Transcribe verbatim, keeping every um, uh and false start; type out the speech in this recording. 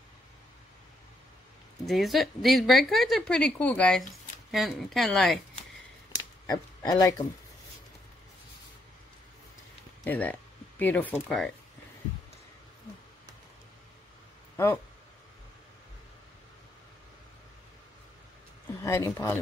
These are these bread cards are pretty cool, guys. Can't can't lie. I I like them. Look at that beautiful card. Oh, hiding poly.